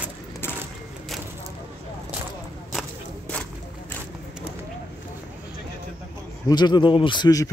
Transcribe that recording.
Бул жерде дагы бир свежий.